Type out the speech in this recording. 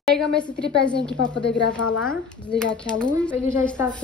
Pegamos esse tripézinho aqui pra poder gravar lá. Desligar aqui a luz. Ele já está